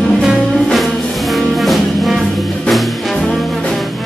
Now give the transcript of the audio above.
(no speech)